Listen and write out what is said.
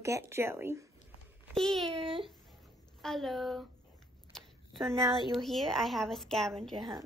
Get Joey. Here. Hello. So now that you're here, I have a scavenger hunt.